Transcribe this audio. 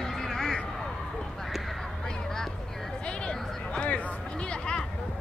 But we're gonna bring it up here. You need a hat.